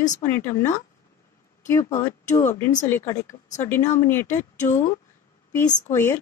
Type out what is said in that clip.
Use பண்ணிட்டோம்னா q power 2 அப்படின்னு சொல்லி கிடைக்கும். So denominator 2 p square.